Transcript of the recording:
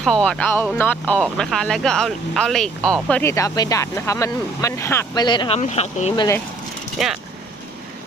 ถอดเอาน็อตออกนะคะ แล้วก็เอาเหล็กออกเพื่อที่จะเอาไปดัดนะคะ มันหักไปเลยนะคะ มันหักอย่างนี้ไปเลย เนี่ย